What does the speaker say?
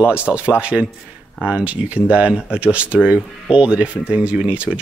Light starts flashing, and you can then adjust through all the different things you would need to adjust.